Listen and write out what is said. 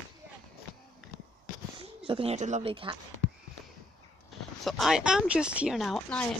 Looking here at the lovely cat. So I am just here now, and I